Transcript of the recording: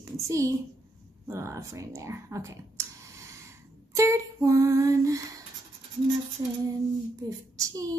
You can see, a little out of frame there. Okay. 31, nothing, 15.